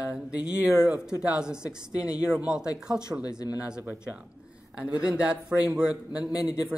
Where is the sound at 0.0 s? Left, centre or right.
Centre.